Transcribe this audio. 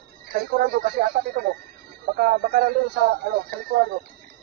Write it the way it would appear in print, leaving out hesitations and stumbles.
Sa likuran, bro, kasi apat ito, bro. Baka nandun sa, ano, sa likuran, bro.